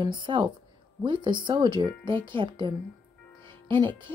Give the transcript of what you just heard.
Himself with the soldier that kept him. And it came.